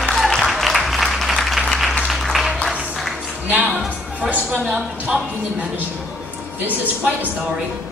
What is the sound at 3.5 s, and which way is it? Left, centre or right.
Music, right.